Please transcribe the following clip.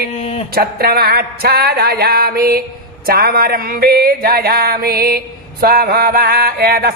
ఛత్రమాచ్ఛాదయామి చామరం వీజయామి సోమో వా.